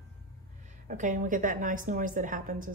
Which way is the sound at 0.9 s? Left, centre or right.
Right.